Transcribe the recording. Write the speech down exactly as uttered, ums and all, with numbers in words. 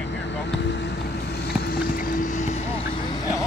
Here, bro.